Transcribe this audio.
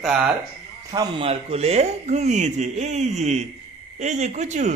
তার ঠাম্মার কোলে ঘুমিয়েছে। এই যে, এই যে কুচু।